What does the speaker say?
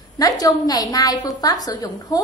Nói chung ngày nay phương pháp sử dụng thuốc.